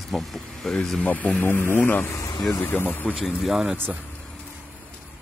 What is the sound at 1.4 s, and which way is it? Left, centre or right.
Speech, left.